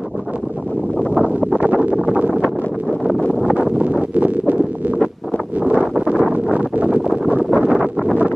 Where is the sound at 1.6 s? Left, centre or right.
Right.